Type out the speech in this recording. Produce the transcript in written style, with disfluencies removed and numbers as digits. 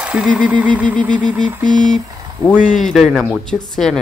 Ui, đây là một chiếc xe này.